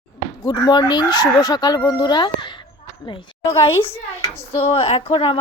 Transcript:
Good morning, শুভ সকাল বন্ধুরা। Guys, তো এখন।